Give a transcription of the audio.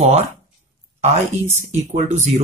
For I is equal to 0.